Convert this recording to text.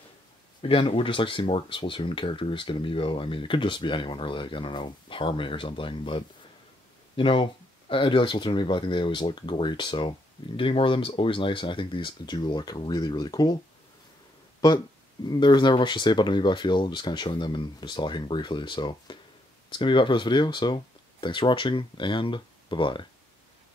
Again, would just like to see more Splatoon characters get amiibo. I mean, it could just be anyone really, like, I don't know, Harmony or something, but, you know, I do like Splatoon amiibo. I think they always look great, so getting more of them is always nice, and I think these do look really, really cool. But there's never much to say about amiibo, I feel, just kind of showing them and just talking briefly, so it's going to be about for this video, so thanks for watching, and bye-bye.